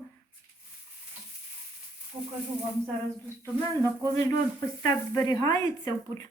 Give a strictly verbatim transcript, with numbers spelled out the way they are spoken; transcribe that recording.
Покажу вам зараз достеменно, коли льон ось так зберігається в пучку.